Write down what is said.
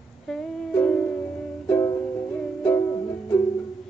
Hey.